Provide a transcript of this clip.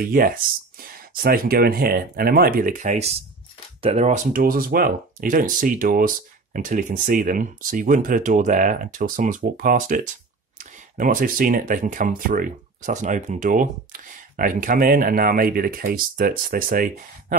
Yes. So now you can go in here, and it might be the case that there are some doors as well. You don't see doors until you can see them, so you wouldn't put a door there until someone's walked past it. And once they've seen it, they can come through. So that's an open door. Now you can come in, and now maybe the case that they say, oh,